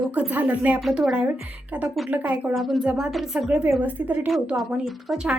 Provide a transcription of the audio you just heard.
डोकं चालत नाही आपलं थोडा वेळ की आता कुठलं काय करू आपण. जमा तर सगळं व्यवस्थित तरी ठेवतो आपण, इतकं छान.